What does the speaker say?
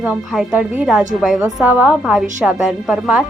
ભાઈ તડવી, રાજુભાઈ વસાવા, ભાવિશાબેન પરમાર.